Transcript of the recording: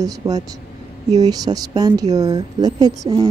Is what you resuspend your lipids in.